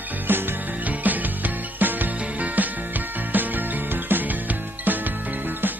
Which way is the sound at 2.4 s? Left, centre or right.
Right.